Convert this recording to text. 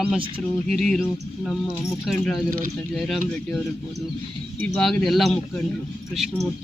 ಗ್ರಾಮಸ್ಥರು, ಹಿರಿಯರು, ನಮ್ಮ ಮುಖಂಡರಾಗಿರುವಂಥ ಜಯರಾಮ್ ರೆಡ್ಡಿ ಅವರಿರ್ಬೋದು, ಈ ಭಾಗದ ಎಲ್ಲ ಮುಖಂಡರು, ಕೃಷ್ಣಮೂರ್ತಿ.